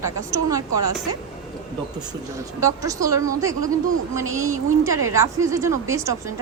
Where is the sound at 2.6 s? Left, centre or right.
Centre.